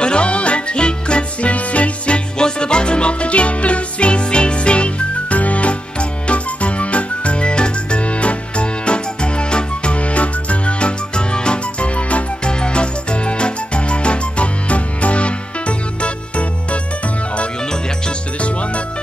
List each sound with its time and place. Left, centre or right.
0.0 s music: left